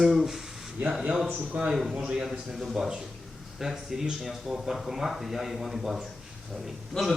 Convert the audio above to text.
Я от шукаю, може, я десь не добачив. В тексті рішення слово "паркомати" я його не бачу взагалі. Може.